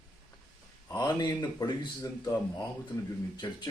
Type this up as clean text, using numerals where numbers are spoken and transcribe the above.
ಆನೆಯನ್ನು ಪಳಗಿಸಿದಂಥ ಮಾಹುತನ ಜೊತೆ ಚರ್ಚೆ.